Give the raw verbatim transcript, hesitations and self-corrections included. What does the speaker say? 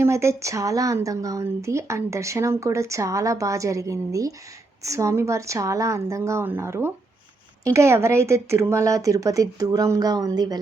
అయితే చాలా అందంగా ఉంది. అండ్ దర్శనం కూడా చాలా బాగా జరిగింది. స్వామివారు చాలా అందంగా ఉన్నారు. ఇంకా ఎవరైతే తిరుమల తిరుపతి దూరంగా ఉంది.